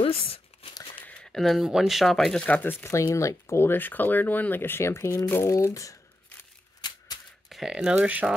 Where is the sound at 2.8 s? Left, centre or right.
Left.